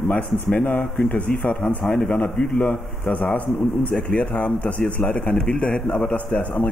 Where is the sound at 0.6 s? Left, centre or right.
Left.